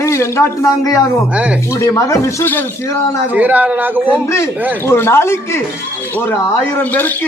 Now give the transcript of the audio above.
வெங்காட்டு நாங்கையாகவும் உன்னுடைய மகன் விஸ்வகர் சீரானாகவும் சென்று ஒரு நாளைக்கு ஒரு 1000 பேருக்கு.